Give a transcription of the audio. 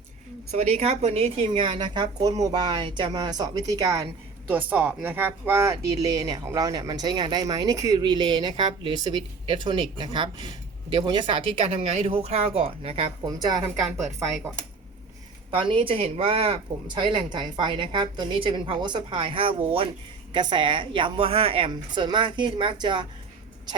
สวัสดีครับ วันนี้ทีมงานนะครับโค้ดโมบายจะมาสอนวิธีการตรวจสอบนะครับว่ารีเลย์เนี่ยของเราเนี่ยมันใช้งานได้ไหมนี่คือรีเลย์นะครับหรือสวิตช์อิเล็กทรอนิกส์นะครับ เดี๋ยวผมจะสาธิตการทำงานให้ดูคร่าวๆก่อนนะครับ ผมจะทำการเปิดไฟก่อน ตอนนี้จะเห็นว่าผมใช้แหล่งจ่ายไฟนะครับ ตัวนี้จะเป็น power supply 5 โวลต์กระแสย้ำว่า 5 แอมป์ส่วนมากที่มักจะใช้